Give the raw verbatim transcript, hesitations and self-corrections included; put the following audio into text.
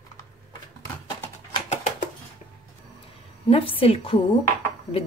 نفس الكوب.